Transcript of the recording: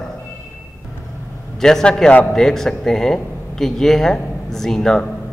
जैसा कि आप देख सकते हैं कि ये है ज़ीना।